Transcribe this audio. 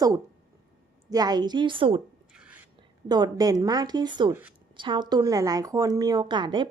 สุด ใหญ่ที่สุด โดดเด่นมากที่สุด ชาวตุลหลาย ๆ คนมีโอกาสได้